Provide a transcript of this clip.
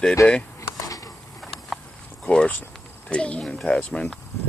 Day Day. Of course, Tayton and Tasman.